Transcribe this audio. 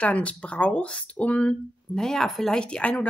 brauchst, um, naja, vielleicht die ein oder